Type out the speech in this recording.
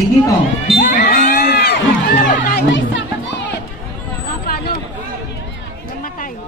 Dikito. Dikito. Paano? Namatay.